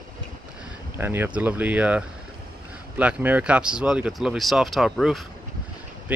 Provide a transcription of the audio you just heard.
And you have the lovely black mirror caps as well. You got the lovely soft top roof.